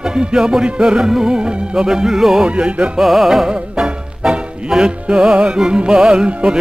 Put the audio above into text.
de amor y ternura, de gloria y de paz, y echar un manto de